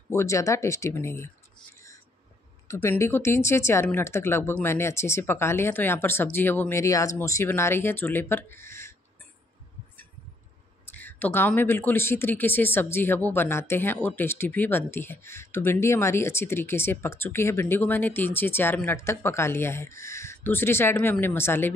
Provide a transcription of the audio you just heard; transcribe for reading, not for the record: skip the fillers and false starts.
बहुत ज़्यादा टेस्टी बनेगी। तो भिंडी को 3 से 4 मिनट तक लगभग मैंने अच्छे से पका लिया। तो यहाँ पर सब्जी है वो मेरी आज मौसी बना रही है चूल्हे पर। तो गांव में बिल्कुल इसी तरीके से सब्जी है वो बनाते हैं और टेस्टी भी बनती है। तो भिंडी हमारी अच्छी तरीके से पक चुकी है। भिंडी को मैंने 3 से 4 मिनट तक पका लिया है। दूसरी साइड में हमने मसाले भी।